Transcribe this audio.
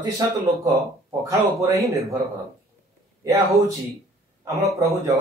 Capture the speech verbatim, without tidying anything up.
ପ୍ରତିଶତ ଲୋକ ପଖାଳ ଉପରେ ହିଁ ନିର୍ଭର କରନ୍ତି। ଏହା ହେଉଛି ଆମର ପ୍ରଭୁ।